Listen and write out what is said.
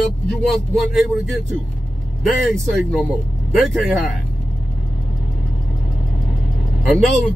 You weren't able to get to. They ain't safe no more. They can't hide. Another